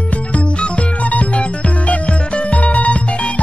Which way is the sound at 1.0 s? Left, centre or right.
Left.